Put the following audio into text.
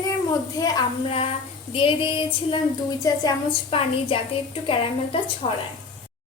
এর মধ্যে আমরা দিয়ে দিয়েছিলাম 2 চা চামচ পানি, যাতে একটু ক্যারামেলটা ছড়ায়।